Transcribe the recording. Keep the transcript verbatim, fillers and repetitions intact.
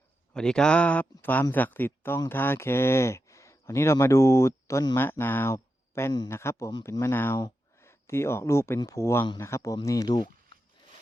สวัสดีครับฟาร์มศักดิ์สิทธิ์ต้องท่าแค วันนี้เรามาดูต้นมะนาวแป้นนะครับผมเป็นมะนาว ที่ออกลูกเป็นพวงนะครับผมนี่ลูก